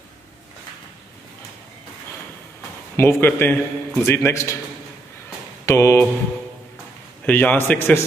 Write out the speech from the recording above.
Move करते हैं मज़ीद नेक्स्ट। तो यहाँ से एक्सेस।